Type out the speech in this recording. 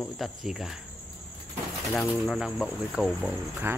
Lỗi tật gì cả. Nó đang bậu cái cầu bậu khá.